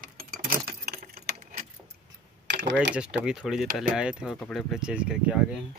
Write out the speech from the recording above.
तो guys just अभी थोड़ी देर पहले आए थे और कपड़े वपड़े चेंज करके आ गए हैं।